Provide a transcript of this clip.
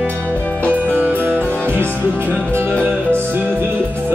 Biz bu kentlere sığdık.